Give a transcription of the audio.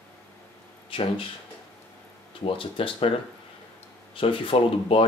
Change towards a test pattern. So if you follow the buy